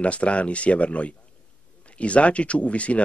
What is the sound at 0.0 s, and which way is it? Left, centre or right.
Speech, left.